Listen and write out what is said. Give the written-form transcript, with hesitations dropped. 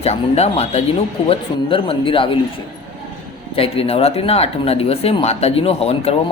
ચામુંડા માતાજીનું ખૂબ જ સુંદર મંદિર આવેલું છે. ચૈત્રી નવરાત્રિના આઠમના દિવસે માતાજીનું હવન કરવામાં.